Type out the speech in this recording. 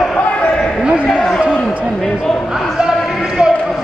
Imagine that, I told him 10 days ago.